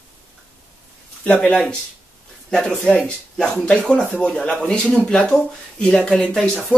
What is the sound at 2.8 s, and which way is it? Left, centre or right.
Speech, centre.